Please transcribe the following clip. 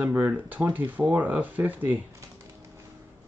Numbered 24 of 50.